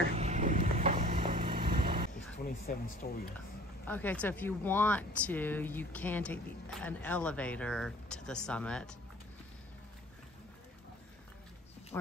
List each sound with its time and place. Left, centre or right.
0.1 s a sound: centre
1.5 s vehicle: right
2.4 s speech: left
3.8 s speech: centre
11.9 s speech: centre